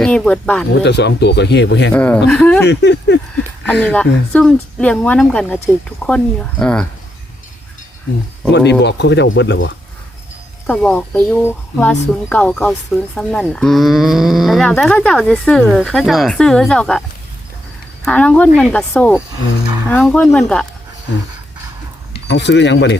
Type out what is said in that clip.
เฮเบิดบ้านเลย โอ้แต่สองตัวก็เฮ่บ่แห้ง เออ อันนี้ก็ซุ่มเลี้ยงงัวนำกันก็ถือทุกคนอยู่ งวดนี้บอกเขาเจ้าเบิดแล้วบ่ ก็บอกไปอยู่ว่า0990ส่ำนั่นล่ะ อืม แล้วแต่เขาเจ้าสิซื้อเขาเจ้าซื้อเขาเจ้าก็หาลางคนเพิ่นก็โศกหาลางคนเพิ่นก็ เอาซื้อหยังบ่นี่